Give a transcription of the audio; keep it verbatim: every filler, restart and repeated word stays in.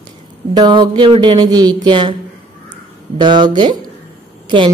Dog എവിടെയാണ് ജീവിക്കുക? Dog.